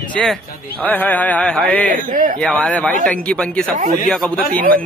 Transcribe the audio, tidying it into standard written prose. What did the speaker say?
हाय हाय हाय हाय हाय, ये हमारे भाई टंकी पंकी सब कूद गया कबूतर 3 बंदे।